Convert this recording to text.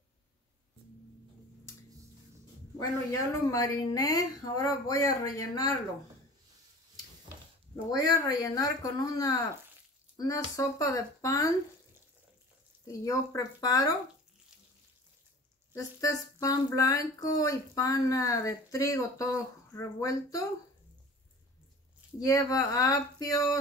Bueno, ya lo mariné, ahora voy a rellenarlo. Lo voy a rellenar con una sopa de pan que yo preparo. Este es pan blanco y pan de trigo, todo revuelto. Lleva apio,